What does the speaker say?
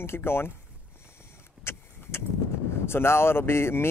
Keep going. So now it'll be me.